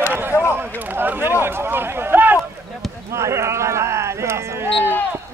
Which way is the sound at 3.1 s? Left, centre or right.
Right.